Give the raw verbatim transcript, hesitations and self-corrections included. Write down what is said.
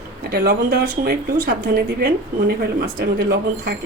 এটা লবণ দেওয়ার সময় একটু সাবধানে দিবেন, মনে হলে মাছটার মধ্যে লবণ থাকে।